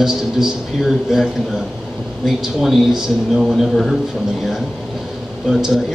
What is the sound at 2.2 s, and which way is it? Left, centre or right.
A man's voice, centre.